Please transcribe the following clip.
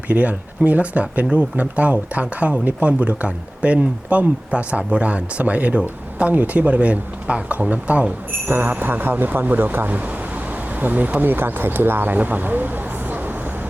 พีเรียลมีลักษณะเป็นรูปน้ำเต้าทางเข้านิปปอนบูโดกัน เป็นป้อมปราสาทโบราณสมัยเอโดะตั้งอยู่ที่บริเวณปากของน้ำเต้านะครับ ทางเข้านิปปอนบูโดกัน วันนี้เขามีการแข่งกีฬาอะไรหรือเปล่านะ